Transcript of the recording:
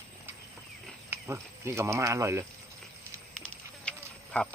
นี่กับมาม่าอร่อยเลย ผัก